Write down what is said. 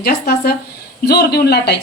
जास्त असं जोर देऊन लाटायचं.